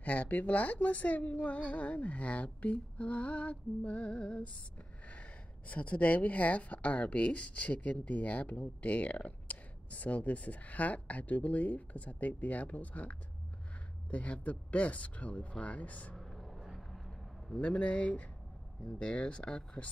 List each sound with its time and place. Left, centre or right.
0.0 s speech: left
16.5 s vehicle: centre
17.6 s speech: left